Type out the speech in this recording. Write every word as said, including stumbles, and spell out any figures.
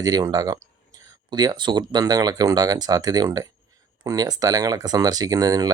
ഉണ്ടാകാം. പുതിയ സുഹൃത്ത് ബന്ധങ്ങളൊക്കെ ഉണ്ടാകാൻ സാധ്യതയുണ്ട്. പുണ്യ സ്ഥലങ്ങളൊക്കെ സന്ദർശിക്കുന്നതിനുള്ള.